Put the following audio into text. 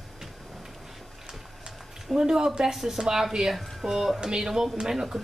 We're going to do our best to survive here, but I mean, we might not